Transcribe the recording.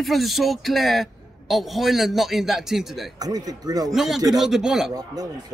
Difference is so clear of Højlund not in that team today. I don't even think Bruno. No one could hold the ball up. No one could.